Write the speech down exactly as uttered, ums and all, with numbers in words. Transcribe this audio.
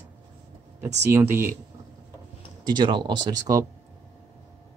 Let's see on the digital oscilloscope.